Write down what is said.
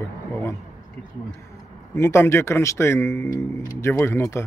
Вован? Какой? Ну там, где кронштейн, где выгнуто.